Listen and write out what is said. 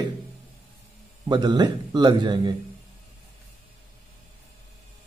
बदलने लग जाएंगे।